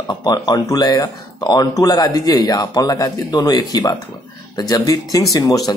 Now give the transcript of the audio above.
Upon on to लगेगा, तो on to लगा दीजिए या अपन लगा दीजिए, दोनों एक ही बात हुआ। तो जब भी things in motion.